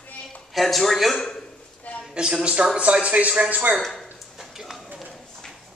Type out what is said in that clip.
Heads, who are you? It's going to start with sides face grand square.